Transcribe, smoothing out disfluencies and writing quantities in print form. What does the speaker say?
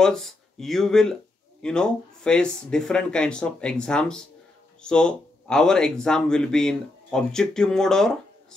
You will face different kinds of exams. So our exam will be in objective mode or